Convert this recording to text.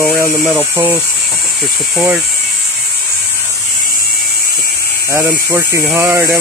Around the metal post for support. Adam's working hard.